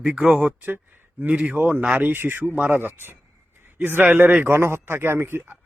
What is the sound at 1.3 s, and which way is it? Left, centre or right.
Speech, centre.